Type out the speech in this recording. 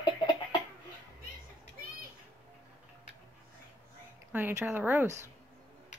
Why don't you try the rose?